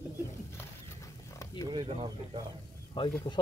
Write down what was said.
ہاں، ایکوں۔